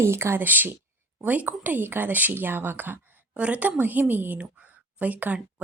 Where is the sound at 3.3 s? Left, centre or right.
Right.